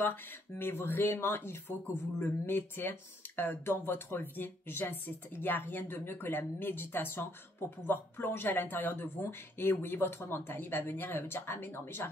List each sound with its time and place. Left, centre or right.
0.1 s speech: left